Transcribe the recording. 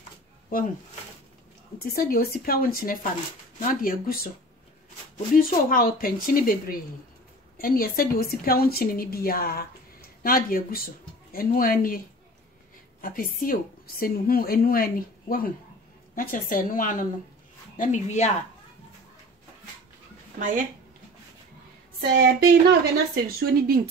Wahu? Nti sɛdeɛ osi pɛ wo nkyene fa no, na ɔde agu so. Obi nso wɔ hɔ a ɔpɛ nkyene bebree. Ɛneɛ sɛdeɛ osi pɛ wo nkyene no biara, na ɔde agu so. Ɛno ara nie. Apɛsie o, sɛ nuhu, ɛno ara ni. Wahu? Na kyerɛ sɛ ɛno ano no, na mewie a, mayɛ. Sɛ ɛbɛyi na ɔhwɛ na sɛ nsuo no bi.